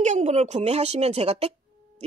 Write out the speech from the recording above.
경분을 구매하시면 제가.